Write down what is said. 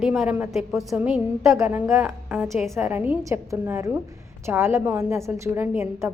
మారమ్మ తెప్పోత్సవమే ఇంత ఘనంగా చేశారని చెప్తున్నారు. చాలా బాగుంది అసలు. చూడండి ఎంత.